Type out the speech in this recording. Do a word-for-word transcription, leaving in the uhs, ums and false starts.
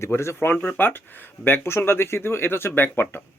দিব। এটা হচ্ছে ফ্রন্টের পার্ট, ব্যাক পোর্শনটা দেখিয়ে দিব। এটা হচ্ছে ব্যাক পার্টটা।